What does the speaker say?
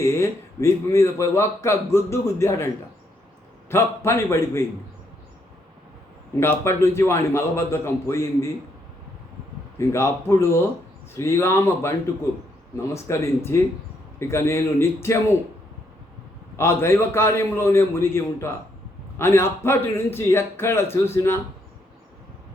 వీపు మీద పోయి ఒక్క గుద్దు గుద్దాడంట, తప్పని పడిపోయింది. ఇంకా అప్పటి నుంచి వాని మలబద్ధకం పోయింది. ఇంకా అప్పుడు శ్రీరామ బంటుకు నమస్కరించి, ఇక నేను నిత్యము ఆ దైవ కార్యంలోనే మునిగి ఉంటా అని అప్పటి నుంచి ఎక్కడ చూసినా.